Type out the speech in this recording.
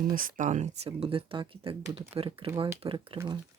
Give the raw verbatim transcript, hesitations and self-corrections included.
Не станеться. Буде так і так буде. Перекриваю, перекриваю.